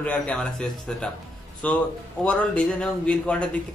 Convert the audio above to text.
Rear camera setup. So overall design এবং build কোয়ালিটির দিক।